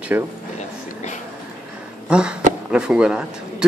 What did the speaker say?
Chill. Ach, a fungováno.